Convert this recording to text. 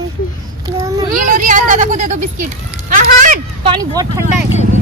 ये लो रियान दादा को दे दो बिस्किट। आहान पानी बहुत ठंडा है।